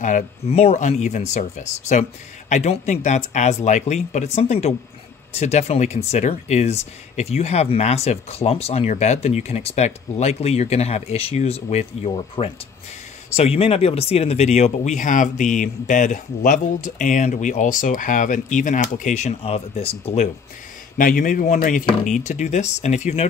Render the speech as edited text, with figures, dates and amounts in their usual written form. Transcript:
a more uneven surface. So I don't think that's as likely, but it's something to definitely consider is if you have massive clumps on your bed, then you can expect likely you're going to have issues with your print. So you may not be able to see it in the video, but we have the bed leveled and we also have an even application of this glue. Now you may be wondering if you need to do this, and if you've noticed